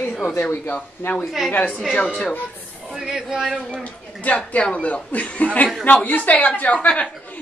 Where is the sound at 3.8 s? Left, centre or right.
Left.